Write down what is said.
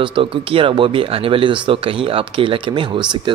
दोस्तों, क्योंकि यार वो भी आने वाली दोस्तों कहीं आपके इलाके में हो सकते।